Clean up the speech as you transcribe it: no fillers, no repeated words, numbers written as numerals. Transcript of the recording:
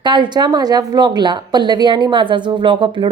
कालच्या माझ्या व्लॉगला पल्लवी आणि माझा जो व्लॉग अपलोड.